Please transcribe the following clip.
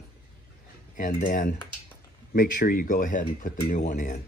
And then make sure you go ahead and put the new one in.